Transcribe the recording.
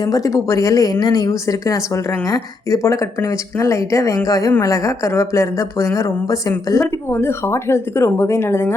செம்பருத்தி பூ பொரியலில் என்னென்ன யூஸ் இருக்குது நான் சொல்கிறேங்க. இது போல் கட் பண்ணி வச்சுக்கோங்க. லைட்டாக வெங்காயம், மிளகா, கருவேப்பிலை இருந்தால் போதுங்க. ரொம்ப சிம்பிள். செம்பருத்தி பூ வந்து ஹார்ட் ஹெல்த்துக்கு ரொம்பவே நல்லதுங்க.